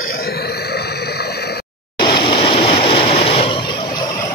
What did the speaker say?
(no speech)